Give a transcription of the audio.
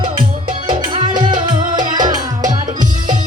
ভালো আমার।